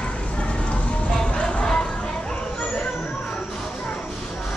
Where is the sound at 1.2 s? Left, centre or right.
Left.